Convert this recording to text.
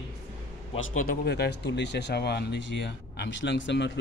Wa swi kota ku veka xitulu lexiya xa vana lexiya, hambi xi langutise mahlweni.